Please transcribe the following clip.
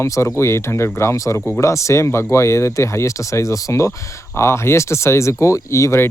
వరకు, 800 గ్రామ్స్ వరకు కూడా సేమ్ భగ్వా ఏదైతే హైయెస్ట్ సైజ్ వస్తుందో ఆ హైయెస్ట్ సైజుకు ఈ వెరైటీ.